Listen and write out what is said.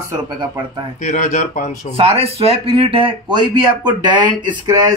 रुपए का पड़ता है। 13,500। सारे स्वैप यूनिट है, कोई भी आपको डेंट स्क्रैच।